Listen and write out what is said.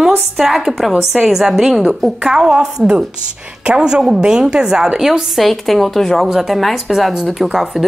Vou mostrar aqui pra vocês, abrindo o Call of Duty, que é um jogo bem pesado. E eu sei que tem outros jogos até mais pesados do que o Call of Duty.